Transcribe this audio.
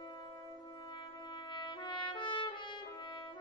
(no speech)